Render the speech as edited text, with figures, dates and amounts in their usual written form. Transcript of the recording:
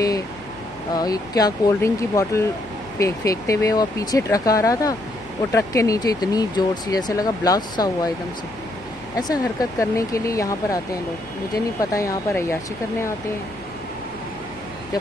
क्या cold drink की bottle फेंकते हुए और पीछे ट्रक आ रहा था, वो ट्रक के नीचे इतनी ज़ोर से जैसे लगा ब्लास्ट सा हुआ एकदम से। ऐसा हरकत करने के लिए यहाँ पर आते हैं लोग, मुझे नहीं पता यहाँ पर अय्याशी करने आते हैं। जब।